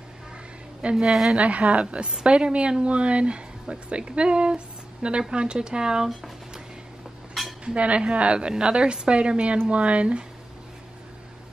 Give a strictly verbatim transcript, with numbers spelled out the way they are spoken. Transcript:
And then I have a Spider-Man one, looks like this, another poncho towel. Then I have another Spider-Man one.